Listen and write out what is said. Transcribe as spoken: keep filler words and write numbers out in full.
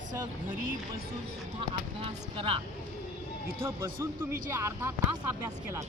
घरी बसून सुद्धा अभ्यास करा. इथं बसून तुम्ही जे अर्धा तास अभ्यास केलात.